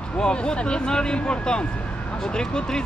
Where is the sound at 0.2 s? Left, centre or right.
Left.